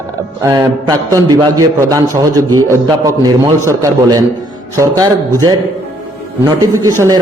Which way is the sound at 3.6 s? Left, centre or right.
Centre.